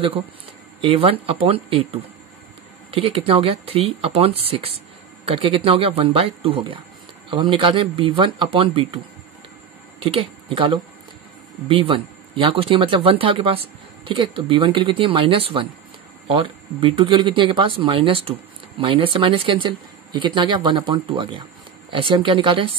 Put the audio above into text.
देखो a1 upon a2, ठीक है, कितना हो गया 3/6, कट के कितना हो गया 1/2 हो गया। अब हम निकाल रहे हैं b1 upon b2, ठीक है, निकालो b1, यहाँ कुछ नहीं मतलब 1 था आपके पास, ठीक है, तो b1 के लिए कितनी है -1 और b2 के लिए कितनी है आपके पास -2, माइनस से माइनस कैंसिल, ये कितना आ गया 1/2 आ गया। ऐसे हम क्या निकाल रहे हैं?